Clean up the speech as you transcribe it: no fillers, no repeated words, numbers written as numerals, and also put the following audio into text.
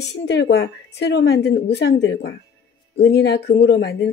신들과 새로 만든 우상들과 은이나 금으로 만든